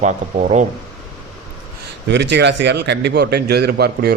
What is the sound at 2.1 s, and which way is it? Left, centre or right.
A man's voice, right.